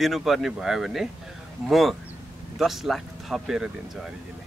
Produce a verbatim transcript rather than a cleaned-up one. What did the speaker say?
दिनुपर्ने भयो भने म दस लाख थपेर दिन्छु हरिजीलाई।